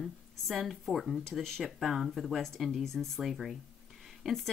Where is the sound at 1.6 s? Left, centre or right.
Centre.